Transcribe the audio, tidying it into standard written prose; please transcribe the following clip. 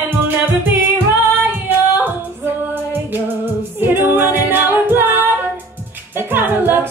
And we'll never be royals. Royals. You don't run in our blood. The kind of luxury.